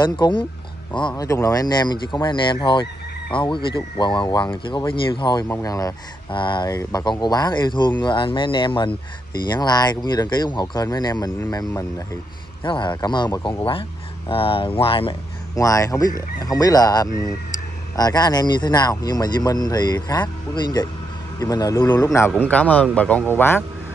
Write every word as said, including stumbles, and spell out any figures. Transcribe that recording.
Đến cúng. Đó, nói chung là mấy anh em mình chỉ có mấy anh em thôi. Đó, quý cô chú hoàng hoàng hoàng chỉ có bấy nhiêu thôi. Mong rằng là à, bà con cô bác yêu thương anh mấy anh em mình thì nhấn like cũng như đăng ký ủng hộ kênh mấy anh em mình, anh em mình thì rất là cảm ơn bà con cô bác. À, ngoài ngoài không biết không biết là à, các anh em như thế nào, nhưng mà Duy Minh thì khác quý anh chị. Duy Minh là luôn luôn lúc nào cũng cảm ơn bà con cô bác.